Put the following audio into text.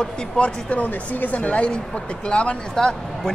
Tipo Arc System donde sigues en el aire y te clavan. Está buenísimo.